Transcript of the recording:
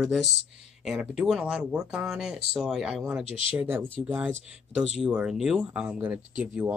This, and I've been doing a lot of work on it, so I want to just share that with you guys. For those of you who are new, I'm going to give you all